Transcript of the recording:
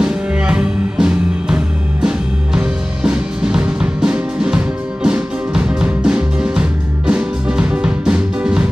(no speech)